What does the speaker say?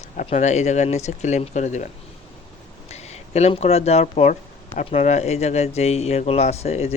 আপনারা এই জায়গার নিচে ক্লেম করে দেবেন। ক্লেম করে দেওয়ার পর আপনারা এই জায়গায় যেই ইয়েগুলো আছে, এই যে।